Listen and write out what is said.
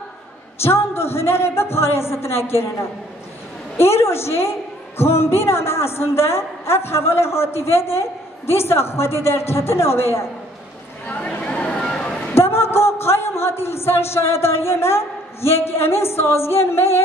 Çand û hunerê biparêzitine kirine. Îro jî kombîna me esinde ev hevalê hatî vê dê dîsa xwedî derketina wê ye. Dema ku qayum hatî li ser şaredariyê me yekemîn saziyên me.